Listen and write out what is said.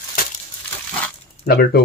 22.